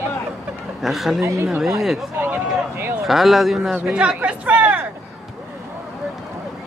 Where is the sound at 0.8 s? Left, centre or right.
Centre.